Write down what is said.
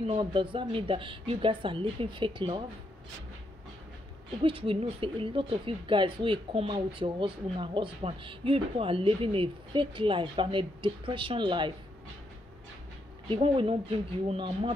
Not, does that mean that you guys are living fake love? Which we know say a lot of you guys wey come out with your husband, una husband, you people are living a fake life and a depression life. The one wey no bring you una.